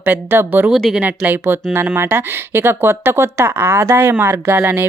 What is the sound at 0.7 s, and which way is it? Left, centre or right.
Speech, centre.